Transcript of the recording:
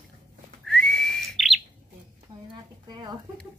Natik kayo.